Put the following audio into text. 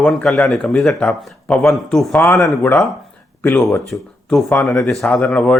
పవన్ కళ్యాణ్ ఇక మీదట పవన్ తుఫాన్ అని కూడా పిలవవచ్చు. తుఫాన్ అనేది సాధారణ వర్డ్.